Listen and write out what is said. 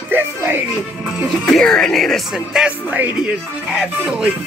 This lady is pure and innocent. This lady is absolutely